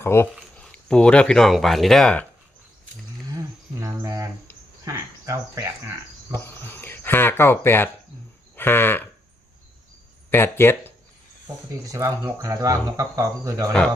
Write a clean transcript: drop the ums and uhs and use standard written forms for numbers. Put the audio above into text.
ของปู่เด้อพี่น้องบาทนี้เด้อ นั่นแมน598นะบอก 598 587 ปกติจะว่าหกขนาดว่าหกกับเก้าก็คือเดี๋ยวแล้ว